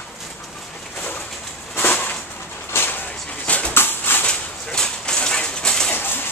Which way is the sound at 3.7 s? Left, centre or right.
Left.